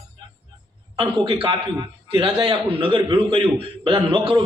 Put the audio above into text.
અને કોકે કાપ્યું. તે રાજાએ આખું નગર ભેળું કર્યું, બધા નોકરો.